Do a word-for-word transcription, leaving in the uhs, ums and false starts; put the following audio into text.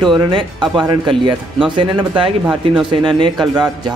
चोरों ने अपहरण कर लिया था। नौसेना ने बताया कि भारतीय नौसेना ने कल रात।